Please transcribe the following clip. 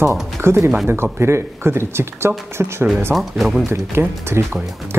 그들이 만든 커피를 그들이 직접 추출을 해서 여러분들께 드릴 거예요.